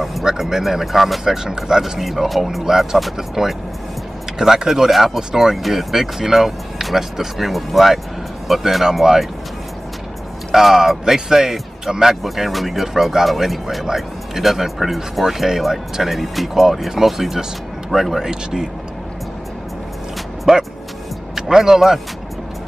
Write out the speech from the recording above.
Recommend that in the comment section, because I just need a whole new laptop at this point. Because I could go to Apple Store and get it fixed, you know, unless the screen was black. But then I'm like, they say a MacBook ain't really good for Elgato anyway. Like, it doesn't produce 4K, like 1080p quality. It's mostly just regular HD. But I ain't gonna lie.